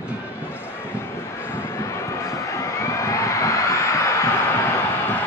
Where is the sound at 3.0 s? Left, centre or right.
Left.